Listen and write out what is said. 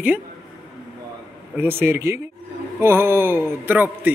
की? अच्छा शेर की। ओहो द्रौपदी।